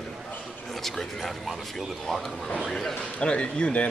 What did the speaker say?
That's a great thing to have him on the field in the locker room wherever he is. I know you and Dan.